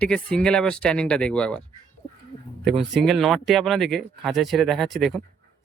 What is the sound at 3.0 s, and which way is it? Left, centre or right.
Speech, centre.